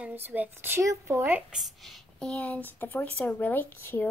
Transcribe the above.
Comes with two forks, and the forks are really cute.